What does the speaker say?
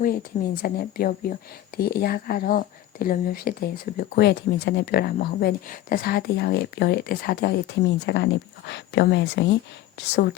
ကိုယ့်ရဲ့ထင်မြင်ချက်နဲ့ပြောပြီးတော့ဒီအရာကတော့ဒီလိုမျိုးဖြစ်တယ်ဆိုပြီးကိုယ့်ရဲ့ထင်မြင်ချက်နဲ့ပြောတာမဟုတ်ဘဲနဲ့တခြားတယောက်ရဲ့ပြောတဲ့တခြားတယောက်ရဲ့ထင်မြင်ချက်ကနေပြီးတော့ပြောမယ်ဆိုရင်ဆို။